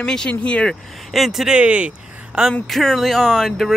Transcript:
Animation here, and today I'm currently on the